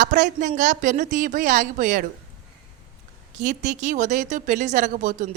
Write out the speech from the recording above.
అప్రయత్నంగా పెన్ను తీయబోయి ఆగిపోయాడు. కీర్తికి ఉదయ్తో పెళ్లి జరగబోతుంది.